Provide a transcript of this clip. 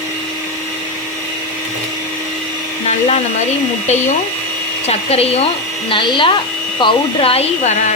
நல்லா அந்த மாதிரி முட்டையும் சர்க்கரையும் நல்லா பவுட்ராகி வர.